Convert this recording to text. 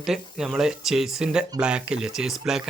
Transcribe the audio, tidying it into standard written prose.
നമ്മളെ ചേസിന്റെ ബ്ലാക്ക് ഇല്ലേ, chase black.